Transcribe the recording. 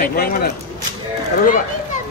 Mau yang mana? Taruh dulu, Pak.